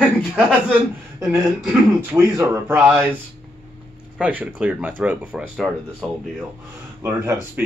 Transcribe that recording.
Cousin, and then Tweezer Reprise. Probably should have cleared my throat before I started this whole deal. Learned how to speak.